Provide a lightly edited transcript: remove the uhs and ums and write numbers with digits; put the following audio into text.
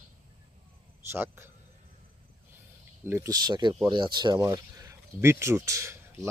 শাক। লেটুস শাকের পরে আছে আমার বিটরুট।